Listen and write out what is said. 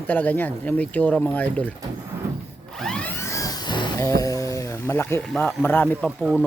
Talaga niyan. Yung may tsura, mga idol. Eh, malaki, marami pang puno.